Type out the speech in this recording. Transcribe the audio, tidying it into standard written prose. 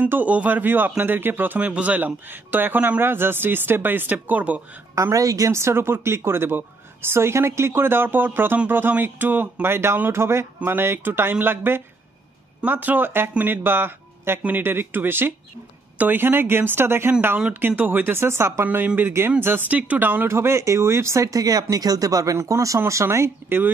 কিন্তু ওভারভিউ আপনাদেরকে প্রথমে বুঝাইলাম। তো এখন আমরা just step by step করব। আমরা এই গেমসটার উপর ক্লিক করে দেব। সো এখানে ক্লিক করে দেওয়ার পর প্রথম প্রথম একটু ভাই ডাউনলোড হবে, মানে একটু টাইম লাগবে, মাত্র 1 মিনিট বা 1 মিনিটের একটু বেশি। তো এখানে গেমসটা দেখেন ডাউনলোড কিন্তু হইতেছে, 56 এমবির গেম, জাস্ট একটু ডাউনলোড হবে। এই ওয়েবসাইট থেকে আপনি খেলতে পারবেন, কোনো সমস্যা নাই। এই